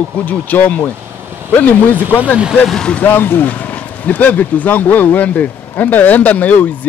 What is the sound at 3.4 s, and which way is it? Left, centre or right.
Speech, left.